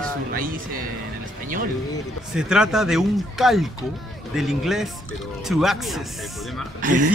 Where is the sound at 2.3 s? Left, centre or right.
Centre.